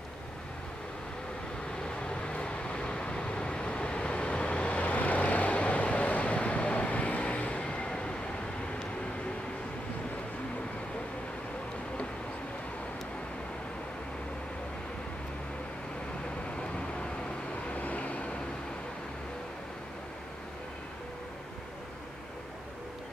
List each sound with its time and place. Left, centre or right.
2.0 s vehicle: left
7.6 s vehicle: left
16.5 s vehicle: left
17.6 s vehicle: left